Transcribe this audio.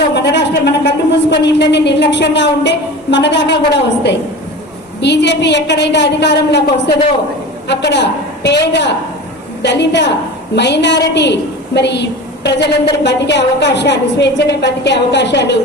మన రాష్ట్రం మన కళ్ళు మూసుకొని ఇట్లనే నిర్లక్ష్యంగా ఉంటే మన దాకా కూడా వస్తాయి. బీజేపీ ఎక్కడైతే అధికారంలోకి వస్తుందో అక్కడ పేద, దళిత, మైనారిటీ మరి ప్రజలందరూ బతికే అవకాశాలు, స్వేచ్ఛగా బతికే అవకాశాలు.